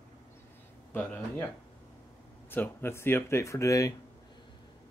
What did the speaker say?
But yeah. So that's the update for today.